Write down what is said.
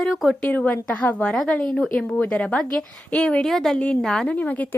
ಕೊಟ್ಟಿರುವಂತಹ ವರಗಳೇನು ಎಂಬುದರ ಬಗ್ಗೆ ಈ ವಿಡಿಯೋದಲ್ಲಿ ನಾನು ನಿಮಗೆ.